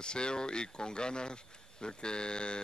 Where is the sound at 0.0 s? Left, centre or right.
Left.